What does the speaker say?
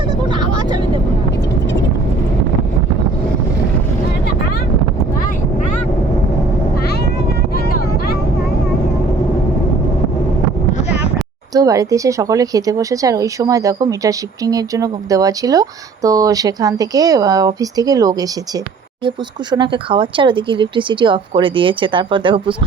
কোনো আওয়াজ আমি দেবো না। তো বাড়িতে এসে সকলে খেতে বসেছে। আর ওই সময় দেখো মিটার শিফটিংয়ের জন্য দেওয়া ছিল, তো সেখান থেকে অফিস থেকে লোক এসেছে। পুষ্কু সোনাকে খাওয়াচ্ছে আর ওদিকে ইলেকট্রিসিটি অফ করে দিয়েছে। তারপর দেখো পুষ্কু।